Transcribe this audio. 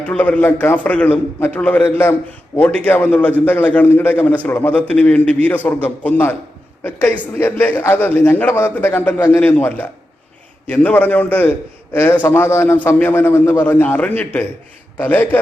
മറ്റുള്ളവരെല്ലാം കാഫറുകളും മറ്റുള്ളവരെല്ലാം ഓടിക്കാമെന്നുള്ള ചിന്തകളൊക്കെയാണ് നിങ്ങളുടെയൊക്കെ മനസ്സിലുള്ള. മതത്തിന് വേണ്ടി വീരസ്വർഗം കൊന്നാൽ ഒക്കെ അതല്ലേ ഞങ്ങളുടെ മതത്തിന്റെ കണ്ടന്റ് അങ്ങനെയൊന്നുമല്ല എന്ന് പറഞ്ഞുകൊണ്ട് സമാധാനം സംയമനം എന്ന് പറഞ്ഞ് അറിഞ്ഞിട്ട് തലയൊക്കെ.